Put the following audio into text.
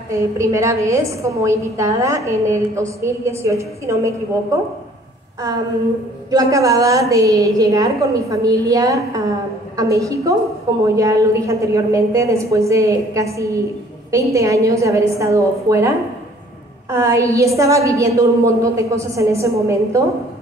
Primera vez como invitada en el 2018, si no me equivoco. Yo acababa de llegar con mi familia a México, como ya lo dije anteriormente, después de casi 20 años de haber estado fuera. Y estaba viviendo un montón de cosas en ese momento.